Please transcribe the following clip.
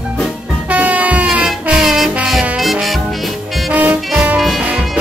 (no speech)